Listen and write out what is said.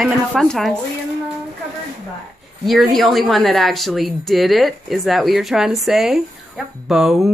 And the fun times. Fully in the cupboard, but you're the only one that actually did it. Is that what you're trying to say? Yep. Boom.